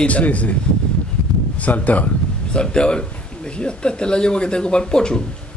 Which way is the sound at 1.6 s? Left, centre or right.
Left.